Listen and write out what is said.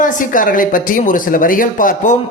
ராசிக்காரர்களை பற்றியும் ஒரு சில வரிகள் பார்ப்போம்.